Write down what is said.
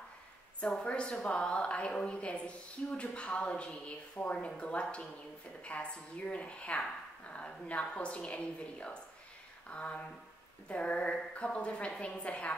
So first of all, I owe you guys a huge apology for neglecting you for the past year and a half, not posting any videos. There are a couple different things that happened.